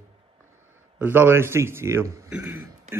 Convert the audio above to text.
Îți dau restricții eu.